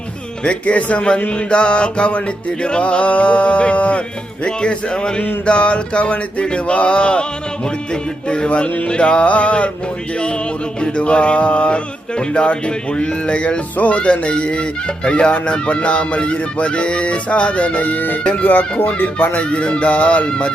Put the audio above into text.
Vacation வந்தா கவனித்திடுவார், vacation வந்தால் கவனித்திடுவார், முடித்துக்கிட்டு வந்தால் மூஞ்சை முறுத்திடுவார். கொண்டாட்டி பிள்ளைகள் சோதனையே, கல்யாணம் பண்ணாமல் இருப்பதே சாதனையே. எங்கு அக்கௌண்டில் பணம் இருந்தால்.